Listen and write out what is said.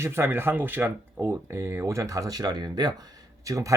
23일 한국 시간 오전 5시라 그러는데요. 지금.